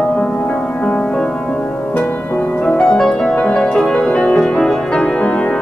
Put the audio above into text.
(no speech)